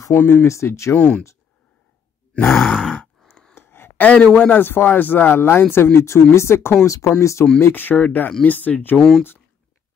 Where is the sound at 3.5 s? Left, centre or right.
Left.